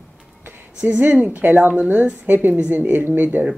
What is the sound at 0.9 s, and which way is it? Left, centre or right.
Speech, right.